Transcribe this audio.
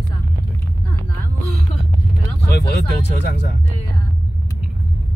上。对。那很难哦。所以我就丢车上是吧？对呀。